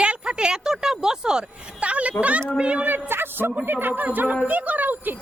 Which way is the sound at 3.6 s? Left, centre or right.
Right.